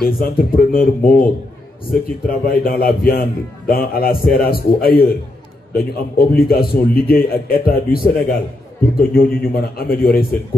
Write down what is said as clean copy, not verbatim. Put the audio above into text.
Les entrepreneurs maures, ceux qui travaillent dans la viande, à la Seras ou ailleurs, dañu am obligation liggéey ak État du Sénégal pour que ñooñu ñu mën a améliorer seen.